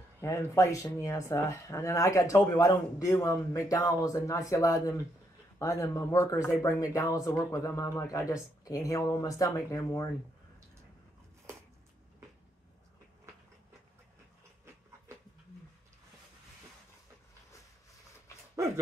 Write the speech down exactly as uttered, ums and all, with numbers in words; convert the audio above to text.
Yeah, inflation, yes. Uh, and then I got told you I don't do um McDonald's, and I see a lot of them, a lot of them um, workers, they bring McDonald's to work with them. I'm like, I just can't handle it on my stomach no more. And